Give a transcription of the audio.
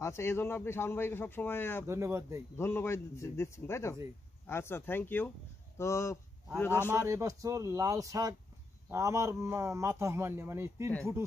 আচ্ছা, এই জন্য আপনি শাওন ভাইকে সবসময় ধন্যবাদ দেই, ধন্যবাদ দিচ্ছেন, তাই তো? জি। আচ্ছা, thank you. তো আমার এবছর লাল শাক আমার মাথা সমান, মানে 3 ফুট।